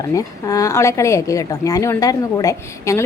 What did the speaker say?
പറഞ്ഞ് അവളെ കളിയാക്കി കേട്ടോ. ഞാനും ഉണ്ടായിരുന്നു കൂടെ. ഞങ്ങൾ.